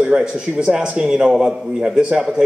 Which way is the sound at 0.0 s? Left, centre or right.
Centre.